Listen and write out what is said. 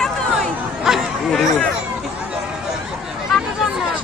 Uri.